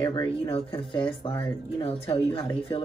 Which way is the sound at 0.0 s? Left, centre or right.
Centre.